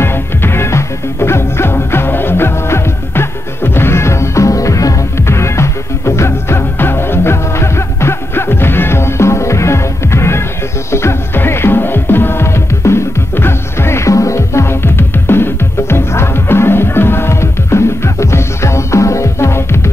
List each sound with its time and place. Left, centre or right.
0.0 s music: left